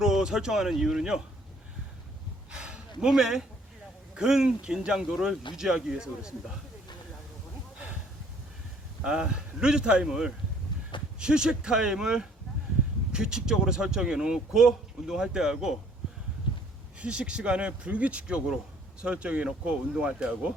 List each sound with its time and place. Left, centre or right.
0.0 s speech: centre
2.5 s a sound: centre
4.1 s speech: centre
9.0 s speech: centre
17.0 s speech: centre